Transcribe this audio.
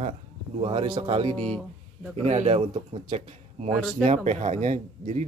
2 hari sekali di ini ada untuk ngecek moistnya, pH-nya. Jadi.